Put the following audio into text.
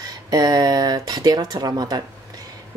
تحضيرات رمضان.